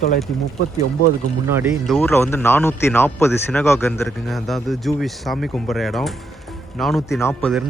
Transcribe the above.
1939க்கு முன்னாடி இந்த ஊரில் வந்து 440 சினகாக் இருந்திருக்குங்க. அதாவது ஜூவிஷ் சாமி கும்பிட்ற இடம் 440.